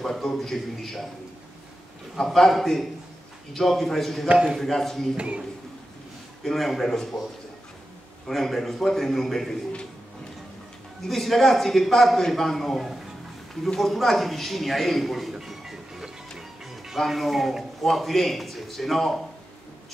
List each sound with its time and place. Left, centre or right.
0.0 s a man's voice: centre
2.2 s a man's voice: centre
4.3 s a man's voice: centre
4.6 s a man's voice: centre
5.1 s a man's voice: right
6.4 s a man's voice: centre
8.3 s a man's voice: centre
11.1 s a man's voice: centre
15.3 s music: centre
17.0 s a man's voice: centre